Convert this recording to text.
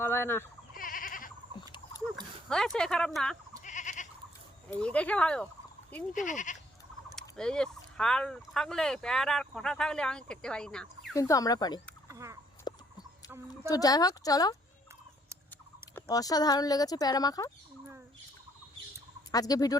যায় না। হয়েছে, খারাপ না, এই গেছে ভালো, কিন্তু এই যে শাল থাকলে, পেয়ারার খোসা থাকলে আমি খেতে পারি না। কিন্তু আমরা পারি। হ্যাঁ। তো যাই হোক, চলো, অসাধারণ লেগেছে পেয়ারা মাখা। আজকে ভিডিও।